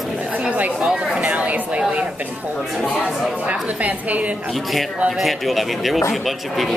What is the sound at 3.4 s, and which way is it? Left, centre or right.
Speech, right.